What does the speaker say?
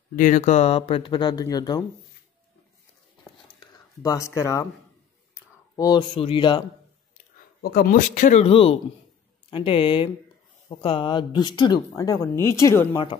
దీని యొక్క ప్రతిపదార్థం చూద్దాం. భాస్కర, ఓ సూర్యుడా, ఒక ముష్కరుడు అంటే ఒక దుష్టుడు, అంటే ఒక నీచుడు అన్నమాట.